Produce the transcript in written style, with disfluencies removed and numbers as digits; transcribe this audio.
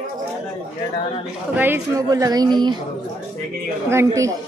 तो गाइस इसमें वो लगा ही नहीं है घंटी।